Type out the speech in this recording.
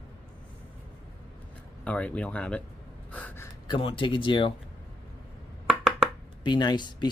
All right, we don't have it. Come on, ticket 0. Be nice. Be